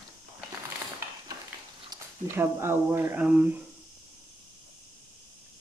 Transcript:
We have our